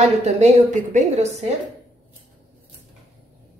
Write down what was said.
Alho também eu pico bem grosseiro.